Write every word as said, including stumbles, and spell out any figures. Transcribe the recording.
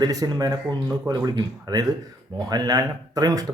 സിനിമേനെ കൊന്ന് കൊല വിളിക്കും. അതായത് മോഹൻലാലിന് അത്രയും ഇഷ്ടം.